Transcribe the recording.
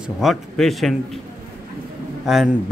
Heart patient and.